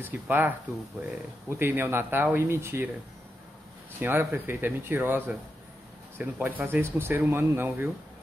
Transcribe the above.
Que parto, UTI neonatal e mentira. Senhora prefeita, é mentirosa. Você não pode fazer isso com o ser humano não, viu?